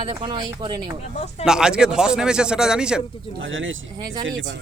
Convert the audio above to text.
আমাদের কোনো ই করেনি ওরা। না, আজকে ধস নেমেছে সেটা জানিয়েছেন? হ্যাঁ, জানিয়েছি।